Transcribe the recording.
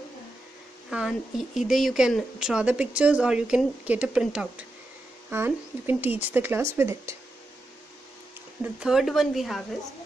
And either you can draw the pictures or you can get a printout and you can teach the class with it. The third one we have is